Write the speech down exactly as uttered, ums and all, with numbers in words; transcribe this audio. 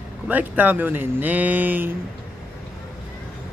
Como é que tá meu neném?